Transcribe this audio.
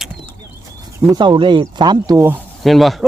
มื้อเช้าได้สามตัว แม่นบ่